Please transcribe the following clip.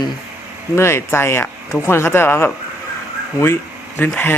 เหนื่อยใจอะทุกคนเข้าใจว่าแบบ อุ้ยเล่นแพ้